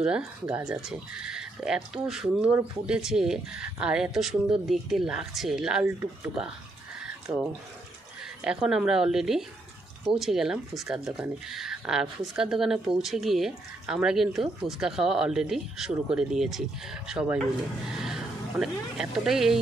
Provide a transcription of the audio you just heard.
গাছ আছে। তো এত সুন্দর ফুটেছে আর এত সুন্দর দেখতে লাগছে, লাল টুকটুকা। তো এখন আমরা অলরেডি পৌঁছে গেলাম ফুচকার দোকানে। আর ফুচকার দোকানে পৌঁছে গিয়ে আমরা কিন্তু ফুচকা খাওয়া অলরেডি শুরু করে দিয়েছি সবাই মিলে। মানে এতটাই এই।